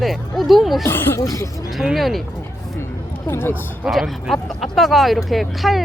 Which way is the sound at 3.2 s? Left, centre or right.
Left.